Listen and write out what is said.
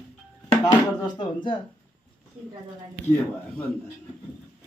काकर जस्तो हुन्छ। के भएको नि त।